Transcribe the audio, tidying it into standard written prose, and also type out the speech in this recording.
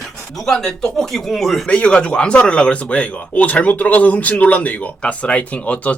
누가 내 떡볶이 국물 매겨가지고 암살하려 그랬어. 뭐야 이거. 오, 잘못 들어가서 흠칫 놀랐네 이거. 가스라이팅 어쩌.